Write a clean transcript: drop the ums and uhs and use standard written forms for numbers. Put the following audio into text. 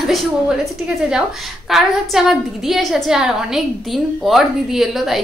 শুভ বলেছে ঠিক আছে যাও, কারণ হচ্ছে আমার দিদি এসেছে আর অনেক দিন পর দিদি এলো, তাই।